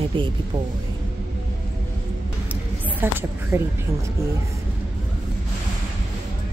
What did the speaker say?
My baby boy. Such a pretty pink leaf.